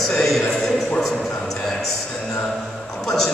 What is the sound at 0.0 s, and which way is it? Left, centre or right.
Speech, centre.